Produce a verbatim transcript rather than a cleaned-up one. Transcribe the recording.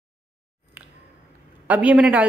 अब ये मैंने डाल